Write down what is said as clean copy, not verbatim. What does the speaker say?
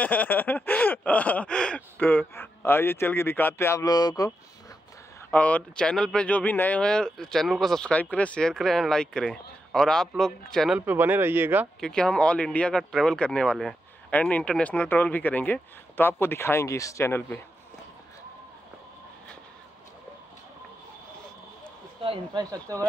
तो आइए चल के दिखाते हैं आप लोगों को। और चैनल पे जो भी नए हैं चैनल को सब्सक्राइब करें, शेयर करें एंड लाइक करें। और आप लोग चैनल पे बने रहिएगा क्योंकि हम ऑल इंडिया का ट्रैवल करने वाले हैं and international travel भी करेंगे, तो आपको दिखाएंगे इस चैनल पे। इसका इंफ्रास्ट्रक्चर।